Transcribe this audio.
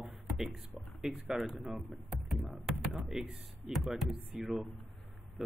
X ပေါ့။ X ကတော့ကျွန်တော်ဒီမှာနော် x equal to 0။